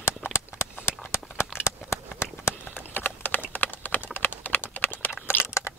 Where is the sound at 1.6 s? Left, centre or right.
Left.